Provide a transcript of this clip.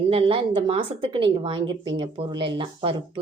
என்னெல்லாம் இந்த மாதத்துக்கு நீங்கள் வாங்கியிருப்பீங்க பொருள் எல்லாம், பருப்பு.